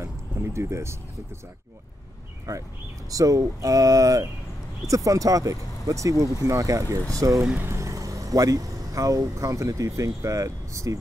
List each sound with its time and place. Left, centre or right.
0.0 s music: right
2.5 s speech: right
7.5 s speech: right
7.8 s speech: right